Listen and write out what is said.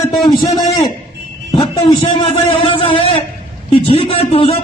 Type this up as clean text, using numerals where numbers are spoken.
तो विषय नाही. फक्त विषय माझा एवढाच आहे की जी काय तुळजापूर.